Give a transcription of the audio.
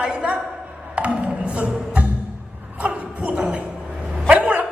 นะ ศึก ท่านพูดอะไร เป็นผู้หลัก